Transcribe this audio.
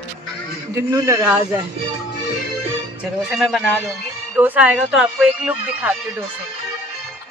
जुन्नू नाराज है, चलो उसे मैं बना लूंगी। डोसा आएगा तो आपको एक लुक दिखाती हूँ डोसे।